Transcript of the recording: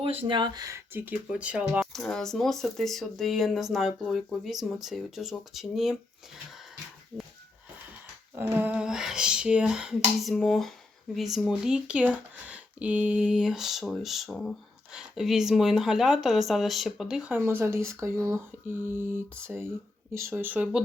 Порожня, тільки почала зносити сюди, не знаю, плойку візьму цей утюжок чи ні. Ще візьму ліки і що? Візьму інгалятор, зараз ще подихаємо за ліскою і цей, і що, і буду.